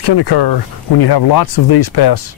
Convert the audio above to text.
Can occur when you have lots of these pests.